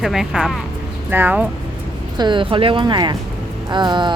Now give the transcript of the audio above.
ใช่ไหมครับ แล้ว คือเขาเรียกว่าไงอ่ะ